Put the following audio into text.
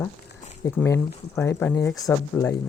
एक main pipe आणि एक सब लाईन.